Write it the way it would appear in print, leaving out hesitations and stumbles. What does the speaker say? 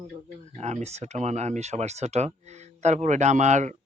আমি ছোট মানে আমি সবার ছোট। তারপর এটা আমার।